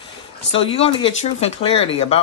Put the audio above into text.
So you're going to get truth and clarity about